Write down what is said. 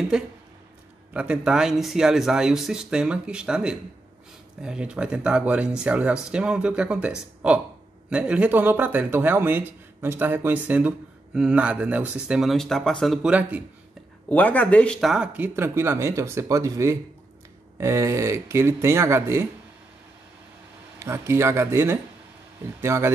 Enter para tentar inicializar aí o sistema que está nele. A gente vai tentar agora inicializar o sistema, vamos ver o que acontece. Ó, né? Ele retornou para a tela, então realmente não está reconhecendo nada, né? O sistema não está passando por aqui. O HD está aqui tranquilamente, ó, você pode ver que ele tem HD. Aqui HD, né? Ele tem um HD.